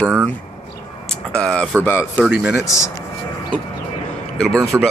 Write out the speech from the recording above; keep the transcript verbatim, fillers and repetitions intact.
Burn uh, for about thirty minutes. Oh, it'll burn for about